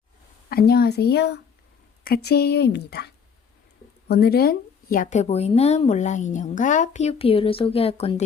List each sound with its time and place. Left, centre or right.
0.5 s speech: left
4.1 s a woman's voice: left